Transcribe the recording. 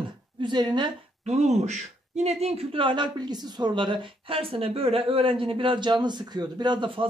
Üzerine durulmuş. Yine din kültürü ahlak bilgisi soruları her sene böyle öğrencinin biraz canını sıkıyordu. Biraz da fazla.